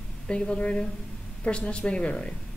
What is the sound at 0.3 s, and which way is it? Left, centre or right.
Speech, left.